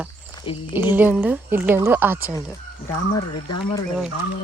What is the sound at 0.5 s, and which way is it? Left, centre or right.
Speech, centre.